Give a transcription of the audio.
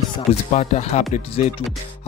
kuzipata update zetu.